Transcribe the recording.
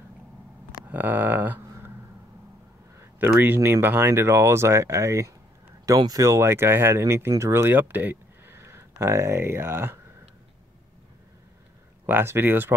The reasoning behind it all is I don't feel like I had anything to really update. Last video is probably